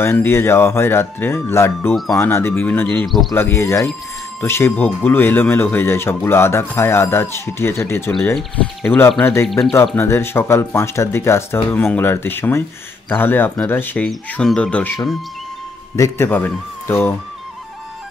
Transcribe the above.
দিয়ে যাওয়া হয় রাত্রে, লাড্ডু, পান আদি বিভিন্ন জিনিস ভোগ লাগিয়ে যায়। তো সেই ভোগগুলো এলোমেলো হয়ে যায়, সবগুলো আধা খায় আধা ছিটিয়ে ছাটিয়ে চলে যায়। এগুলো আপনারা দেখবেন। তো আপনাদের সকাল 5টার দিকে আসতে হবে মঙ্গল আরতির সময়, তাহলে আপনারা সেই সুন্দর দর্শন দেখতে পাবেন। তো।